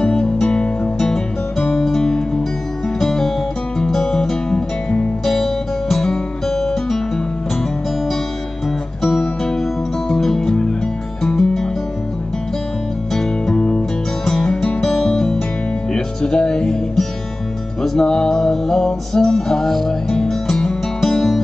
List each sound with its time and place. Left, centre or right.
0.0 s music: centre
9.0 s music: centre
13.1 s music: centre
13.6 s music: centre